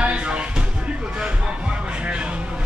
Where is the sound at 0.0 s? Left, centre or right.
Right.